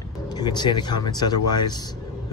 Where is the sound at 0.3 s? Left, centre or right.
Centre.